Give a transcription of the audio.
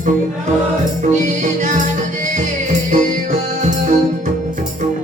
Shri Dnyandev.